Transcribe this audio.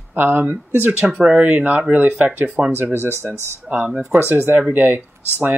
These are temporary and not really effective forms of resistance. And of course, there's the everyday slander.